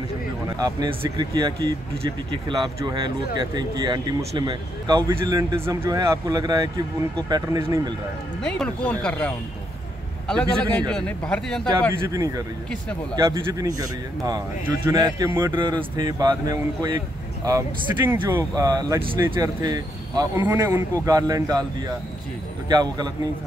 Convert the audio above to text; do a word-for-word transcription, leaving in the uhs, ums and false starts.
भी होना। आपने जिक्र किया कि बीजेपी के खिलाफ जो है लोग कहते हैं कि एंटी मुस्लिम है, काउ विजिलेंटिज्म जो है आपको लग रहा है कि उनको पैटर्नेज नहीं मिल रहा है? नहीं, कौन कर रहा है उनको? अलग अलग नहीं, भारतीय जनता पार्टी। क्या बीजेपी नहीं कर रही है? किसने बोला? क्या बीजेपी नहीं कर रही है? हाँ, जो जुनैद के मर्डरर्स थे बाद में उनको एक सिटिंग जो लेजिस्लेचर थे आ, उन्होंने उनको गार्लैंड डाल दिया, तो क्या वो गलत नहीं था?